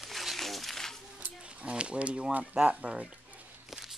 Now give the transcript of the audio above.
Yeah. All right, where do you want that bird?